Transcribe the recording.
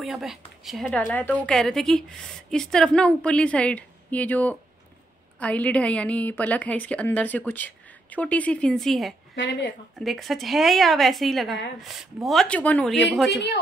यहाँ पे शहद डाला है, तो वो कह रहे थे कि इस तरफ ना ऊपरली साइड ये जो आईलिड है यानी पलक है, इसके अंदर से कुछ छोटी सी फिंसी है। मैंने भी देखा। देख सच है या वैसे ही लगा? है। बहुत चुभन हो रही है, बहुत।